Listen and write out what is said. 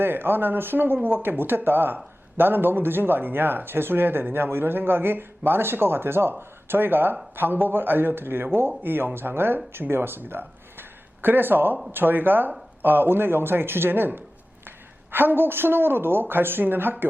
아, 나는 수능 공부밖에 못했다. 나는 너무 늦은 거 아니냐, 재수를 해야 되느냐, 뭐 이런 생각이 많으실 것 같아서 저희가 방법을 알려드리려고 이 영상을 준비해봤습니다. 그래서 저희가 오늘 영상의 주제는 한국 수능으로도 갈 수 있는 학교.